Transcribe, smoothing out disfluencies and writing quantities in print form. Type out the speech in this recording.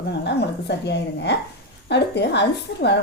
உங்களுக்கு சரியாயிருங்க. அடுத்து அல்சர் வர.